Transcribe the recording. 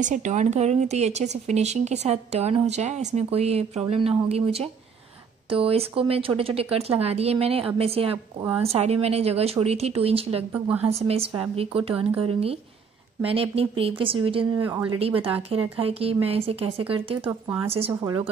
इसे टर्न करूँगी तो ये अच्छे से फिनिशिंग के साथ टर्न हो जाए, इसमें कोई प्रॉब्लम ना होगी मुझे। तो इसको मैं छोटे छोटे कट्स लगा दिए मैंने। अब मैं इसे आपको साइड में मैंने जगह छोड़ी थी 2 इंच के लगभग, वहाँ से मैं इस फैब्रिक को टर्न करूँगी। मैंने अपनी प्रीवियस वीडियो में ऑलरेडी बता के रखा है कि मैं इसे कैसे करती हूँ, तो आप वहाँ से इसे फॉलो कर।